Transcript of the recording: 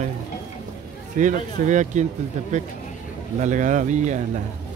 Sí, lo que se ve aquí en Tultepec, la algarabía, la